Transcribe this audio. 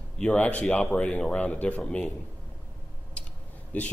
You're actually operating around a different mean. This